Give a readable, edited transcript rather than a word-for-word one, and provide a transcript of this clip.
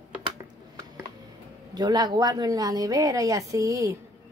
Yo la guardo en la nevera y así.